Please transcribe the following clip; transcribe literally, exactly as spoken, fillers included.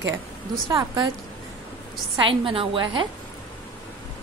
है। दूसरा आपका साइन बना हुआ है।